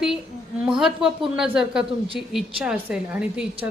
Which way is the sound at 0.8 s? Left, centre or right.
Centre.